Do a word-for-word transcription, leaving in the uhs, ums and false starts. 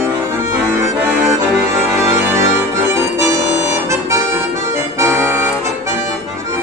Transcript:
(no speech)